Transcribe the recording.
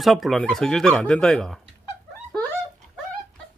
사불라니까 성질대로 안 된다 이가.